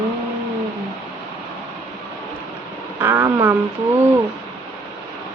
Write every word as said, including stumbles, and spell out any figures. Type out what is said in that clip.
A. Mampu.